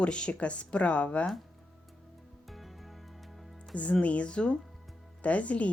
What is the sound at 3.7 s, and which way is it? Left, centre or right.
Speech, left.